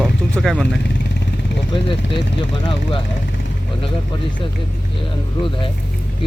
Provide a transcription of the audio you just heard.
तुमचं काय म्हणणं आहे? ओपन स्पेस जो बना हुआ है और नगर परिषद से अनुरोध है कि।